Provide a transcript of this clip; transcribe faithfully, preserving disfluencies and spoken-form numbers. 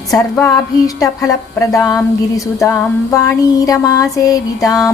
సర్వాభీష్టఫలప్రదాం గిరిసుతాం వాణీరమాసేవితాం.